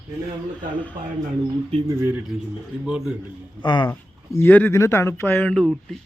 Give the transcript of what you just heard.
പിന്നെ നമ്മൾ തണുപ്പായോണ്ടാണ് ഊട്ടി എന്ന് പേരിട്ടിരിക്കുന്നത്. ഈ ബോർഡ് കണ്ടില്ലേ? ആ, ഈ ഒരു ഇതിന് തണുപ്പായതുകൊണ്ട് ഊട്ടി.